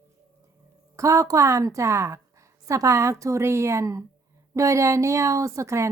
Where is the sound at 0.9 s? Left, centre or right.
Right.